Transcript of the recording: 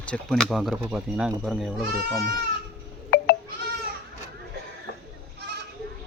Check பண்ணி பார்க்குறப்ப பார்த்தீங்கன்னா இங்கே பாருங்கள் எவ்வளோ பெரிய பாம்பு.